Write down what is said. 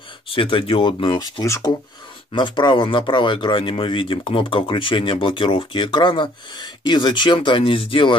светодиодную вспышку. На правой грани мы видим кнопка включения блокировки экрана. И зачем-то они сделали.